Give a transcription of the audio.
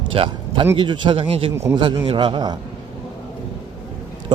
자, 단기 주차장이 지금 공사 중이라.